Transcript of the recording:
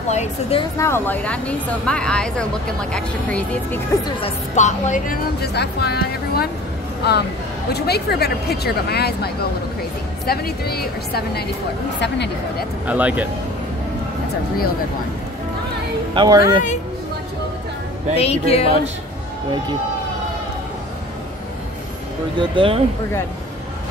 Light. So there's now a light on me, so if my eyes are looking like extra crazy, it's because there's a spotlight in them, just FYI, everyone. Which will make for a better picture, but my eyes might go a little crazy. 73 or 794. Ooh, 794, that's I like it. That's a real good one. Hi. How are you? Hi. Thank you very much. Thank you. We're good there? We're good.